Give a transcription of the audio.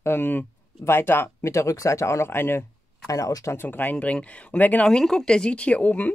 weiter mit der Rückseite auch noch eine Ausstanzung reinbringen. Und wer genau hinguckt, der sieht hier oben,